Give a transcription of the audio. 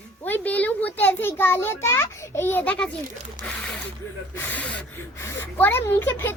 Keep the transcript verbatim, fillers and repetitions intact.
ওই বেলুন হতে সেই গালেটা এই দেখাচ্ছি, পরে মুখে।